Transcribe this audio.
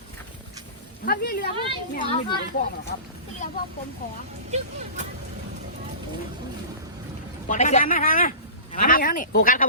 ครับที่เหลือพวกผมขอครับ ที่เหลือพวกผมขอ ปอดได้เชือก มามามา มาครับ นี่ โฟกัสครับ